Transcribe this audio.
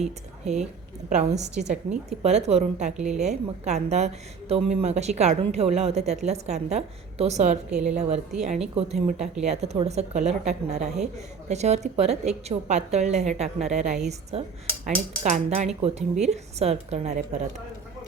हे प्राउन्सची चटणी ती परत वरून टाकलेली आहे. मग कांदा तो मी मगाशी काढून ठेवला होता, त्यातलाच कांदा तो सर्व केलेला वरती आणि कोथिंबीर टाकली. आता थोडंसं कलर टाकणार आहे त्याच्यावरती. परत एक पातळ लेहर टाकणार आहे राईसचं आणि कांदा आणि कोथिंबीर सर्व करणार आहे परत.